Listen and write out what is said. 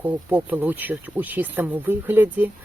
Попелу у чистому вигляді.